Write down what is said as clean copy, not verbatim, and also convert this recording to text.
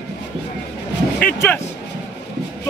Interest.